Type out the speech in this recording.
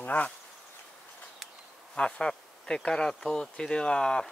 が、あさってから当地では。